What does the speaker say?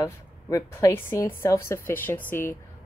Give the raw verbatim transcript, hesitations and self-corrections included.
Replacing self-sufficiency.